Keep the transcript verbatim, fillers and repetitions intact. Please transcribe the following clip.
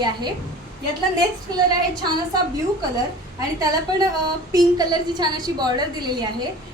आहे. यातला next colour आहे छान असा ब्ल्यू कलर आणि त्याला पण पिंक कलरची छान अशी बॉर्डर दिलेली आहे.